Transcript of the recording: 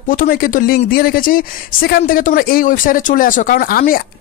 প্রথমে কিন্তু লিঙ্ক দিয়ে রেখেছি, সেখান থেকে তোমরা এই ওয়েবসাইটে চলে আসো, কারণ আমি